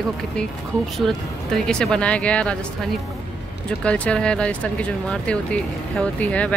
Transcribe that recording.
देखो कितनी खूबसूरत तरीके से बनाया गया है। राजस्थानी जो कल्चर है, राजस्थान की जो इमारतें होती है।